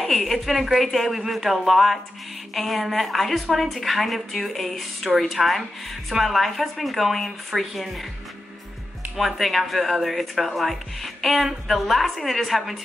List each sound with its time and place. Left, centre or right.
0.0 s speech: centre
9.1 s speech: centre